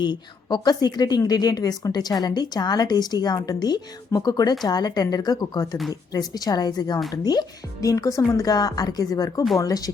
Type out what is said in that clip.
ఒక్క secret ingredient వేసుకుంటే చాలండి, చాలా టేస్టీగా ఉంటుంది. ముక్క కూడా చాలా టెండర్గా కుక్ అవుతుంది. రెసిపీ చాలా ఈజీగా ఉంటుంది. దీనికోసం ముందుగా అర కేజీ వరకు బోన్లెస్.